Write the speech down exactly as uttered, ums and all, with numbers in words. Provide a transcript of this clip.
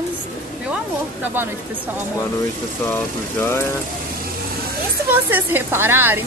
Meu amor, dá boa noite, pessoal, amor. Boa noite, pessoal, tudo jóia? E se vocês repararem,